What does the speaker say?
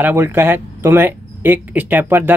Volt का है, तो मैं एक स्टेप पर 10।